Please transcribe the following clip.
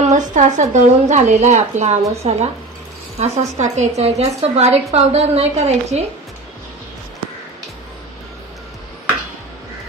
मस्त असा दळून झालेला आहे आपला हा मसाला. असाच टाकायचा आहे, जास्त बारीक पावडर नाही करायची.